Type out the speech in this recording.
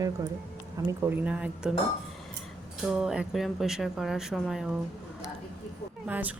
করে, আমি করি না একদমই। তো অ্যাকোয়ারিয়াম পরিষ্কার করার সময় ও মাছ।